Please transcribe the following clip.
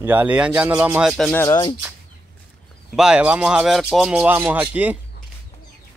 Ya Lian ya no lo vamos a detener hoy. Vaya, vamos a ver cómo vamos aquí.